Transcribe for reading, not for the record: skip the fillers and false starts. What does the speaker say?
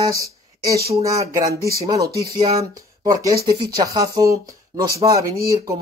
Es una grandísima noticia porque este fichajazo nos va a venir como